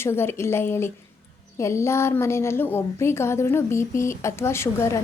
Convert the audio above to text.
Sugar ಇಲ್ಲ ಹೇಳಿ? ಎಲ್ಲರ ಮನೆಯಲ್ಲೂ ಒಬ್ರಿಗಾದ್ರೂ BP ಅಥವಾ ಶುಗರ್.